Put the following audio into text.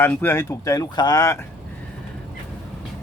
เพื่อให้ถูกใจลูกค้า